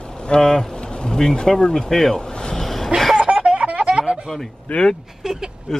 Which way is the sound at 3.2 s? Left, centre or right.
Right.